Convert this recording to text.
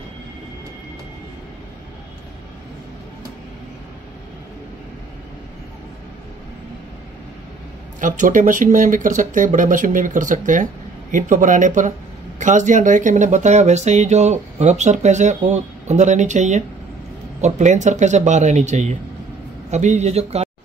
आप छोटे मशीन में भी कर सकते हैं, बड़े मशीन में भी कर सकते हैं। हीट पेपर आने पर खास ध्यान रहे कि मैंने बताया वैसे ही जो रफ सरफेस है वो अंदर रहनी चाहिए और प्लेन सरफेस है बाहर रहनी चाहिए। अभी ये जो।